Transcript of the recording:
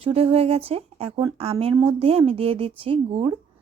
ঝুড়ে হয়ে গেছে। এখন আমের মধ্যে আমি দিয়ে দিচ্ছি গুড়।